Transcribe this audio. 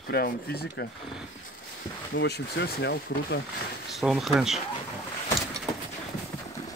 Прям физика. Ну, в общем, все, снял, круто. Стоунхендж.